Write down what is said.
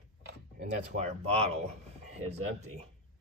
And that's why our bottle is empty.